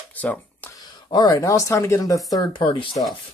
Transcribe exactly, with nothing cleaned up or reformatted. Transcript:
So, all right, now it's time to get into third-party stuff.